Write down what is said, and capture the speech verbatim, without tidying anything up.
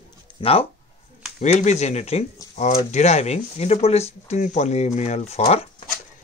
Now we will be generating or deriving interpolating polynomial for.